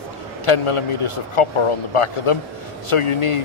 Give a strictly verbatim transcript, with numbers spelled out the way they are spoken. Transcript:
ten millimeters of copper on the back of them, so you need